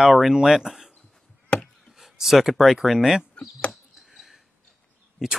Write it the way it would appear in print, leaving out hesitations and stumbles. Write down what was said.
Power inlet, circuit breaker in there. Your